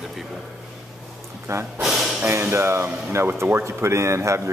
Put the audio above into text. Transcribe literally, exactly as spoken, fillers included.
To people. Okay. And, um, you know, with the work you put in, having your